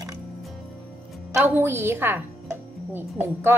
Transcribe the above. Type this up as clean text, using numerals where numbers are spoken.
เต้าหู้ยี้ค่ะ นี่1ก้อน